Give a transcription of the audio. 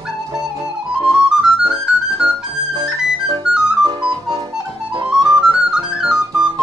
(no speech)